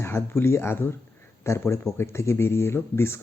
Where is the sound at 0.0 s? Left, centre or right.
Left.